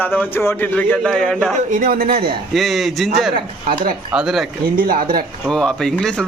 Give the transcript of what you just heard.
அதை வச்சு ஓட்டிட்டு இருக்கேன்டா. ஏன்டா? இது வந்து என்னது? ஏய் ஜிஞ்சர். அதரக். அதரக். ஹிந்தில அதரக். ஓ, அப்ப இங்கிலீஷ்ல.